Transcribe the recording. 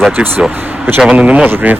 і все. Хоча вони не можуть, у них.